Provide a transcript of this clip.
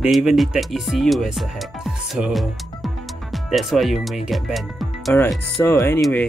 They even detect ECU as a hack, so that's why you may get banned. Alright, so anyway,